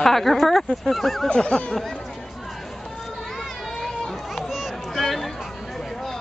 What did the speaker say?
Photographer.